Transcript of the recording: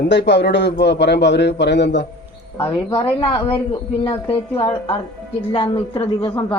എന്താ ഇപ്പൊ അവരോട് പറയുമ്പോൾ അവര് പറയുന്നത് എന്താ? അവർ പറയുന്ന അവർ പിന്നെ കയറ്റി അടച്ചില്ല എന്ന് ഇത്ര ദിവസം.